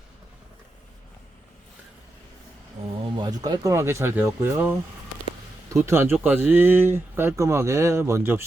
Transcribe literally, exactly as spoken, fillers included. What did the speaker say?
어, 뭐 아주 깔끔하게 잘 되었고요. 도트 안쪽까지 깔끔하게 먼지 없이.